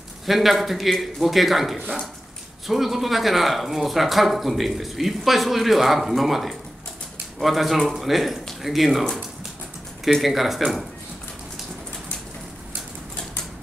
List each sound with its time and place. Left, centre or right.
0.3 s speech: centre
10.0 s speech: centre